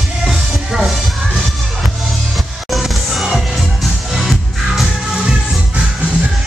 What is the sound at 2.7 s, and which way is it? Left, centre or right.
Music, centre.